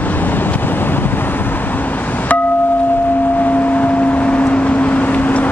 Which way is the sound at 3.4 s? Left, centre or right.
Left.